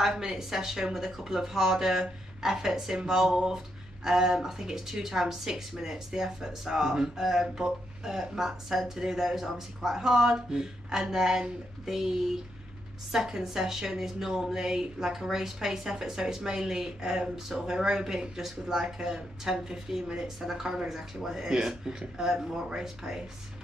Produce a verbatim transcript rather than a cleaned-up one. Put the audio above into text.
Five minute session with a couple of harder efforts involved. Um, I think it's two times six minutes the efforts are, Mm-hmm. um, but uh, Matt said to do those obviously quite hard. Mm. And then the second session is normally like a race pace effort, so it's mainly um, sort of aerobic, just with like a ten fifteen minutes, then I can't remember exactly what it is. Yeah, okay. Um, more race pace.